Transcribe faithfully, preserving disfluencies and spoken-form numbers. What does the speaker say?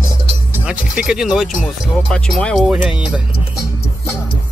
Antes que fica de noite, moço, que eu vou pra Timon é hoje ainda.